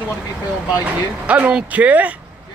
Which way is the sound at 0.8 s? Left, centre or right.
Centre.